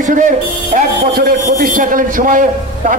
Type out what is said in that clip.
এক বছরের প্রতিষ্ঠাকালীন সময়ে।